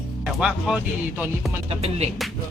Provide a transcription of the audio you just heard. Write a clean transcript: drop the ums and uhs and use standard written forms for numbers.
แต่ว่าข้อดีตัวนี้มันจะเป็นเหล็ก